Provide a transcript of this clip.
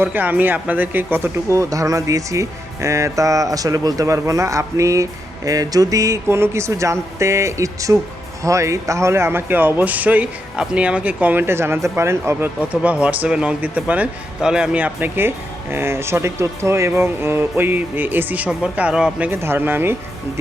সম্পর্কে আমি আপনাদেরকে কতটুকু ধারণা দিয়েছি তা আসলে বলতে পারবো না। আপনি যদি কোনো কিছু জানতে ইচ্ছুক হয় তাহলে আমাকে অবশ্যই আপনি আমাকে কমেন্টে জানাতে পারেন অথবা হোয়াটসঅ্যাপে নক দিতে পারেন। তাহলে আমি আপনাকে সঠিক তথ্য এবং ওই এসি সম্পর্কে আরও আপনাকে ধারণা আমি।